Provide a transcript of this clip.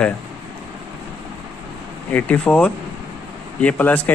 है 84, ये प्लस का।